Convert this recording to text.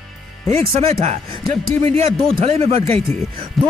एक समय था जब टीम इंडिया दो धड़े में बंट गई थी। दो।